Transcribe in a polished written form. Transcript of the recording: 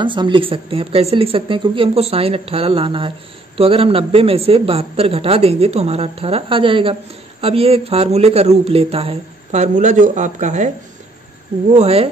अंश हम लिख सकते हैं। अब कैसे लिख सकते हैं, क्योंकि हमको साइन 18 लाना है, तो अगर हम 90 में से 72 घटा देंगे तो हमारा 18 आ जाएगा। अब ये एक फार्मूले का रूप लेता है। फार्मूला जो आपका है वो है।